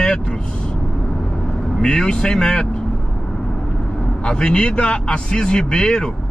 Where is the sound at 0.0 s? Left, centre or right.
Centre.